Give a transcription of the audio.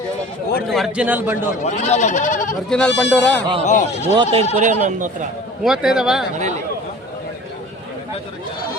Original Bandur. Original Bandura? 35 ಕುರಿ ನನ್ನ ಹತ್ರ. 35ವ? ಮನೇಲಿ.